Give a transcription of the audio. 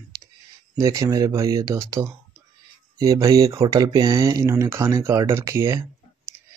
देखिए मेरे भाई दोस्तों, ये भाई एक होटल पे आए हैं, इन्होंने खाने का ऑर्डर किया है।